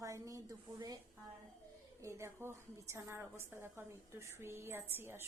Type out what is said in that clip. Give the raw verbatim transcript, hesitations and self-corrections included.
হয়নি দুপুরে। আর এই দেখো বিছানার অবস্থা দেখো, আমি একটু শুয়েই আছি। আর।